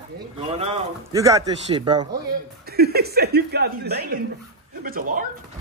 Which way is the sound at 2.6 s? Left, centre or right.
Right.